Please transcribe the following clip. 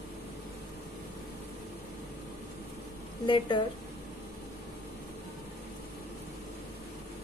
Letter.